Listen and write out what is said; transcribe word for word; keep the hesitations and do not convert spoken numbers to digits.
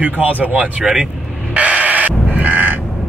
Two calls at once, you ready?